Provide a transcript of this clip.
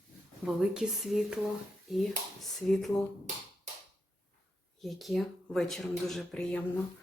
Велике світло і світло, яке вечором дуже приємно.